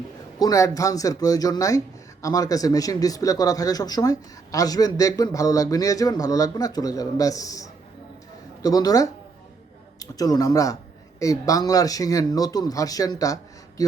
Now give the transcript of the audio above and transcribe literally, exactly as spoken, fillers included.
কোনো অ্যাডভান্সের প্রয়োজন নাই। আমার কাছে মেশিন ডিসপ্লে করা থাকে সবসময়। আসবেন, দেখবেন, ভালো লাগবে নিয়ে যাবেন, ভালো লাগবে না চলে যাবেন, ব্যাস। তো বন্ধুরা, চলুন আমরা এই বাংলার সিংহের নতুন ভার্সনটা।